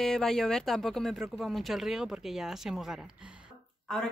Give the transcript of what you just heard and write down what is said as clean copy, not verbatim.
Va a llover, tampoco me preocupa mucho el riego porque ya se mojará. Ahora.